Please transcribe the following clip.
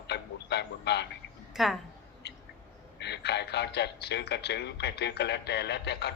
ไปหมุนไปหมุนมาเนี่ย ค่ะ ขายเขาจะซื้อก็ซื้อไม่ซื้อก็แล้วแต่แล้วแต่เขา